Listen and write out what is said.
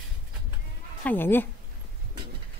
看眼睛。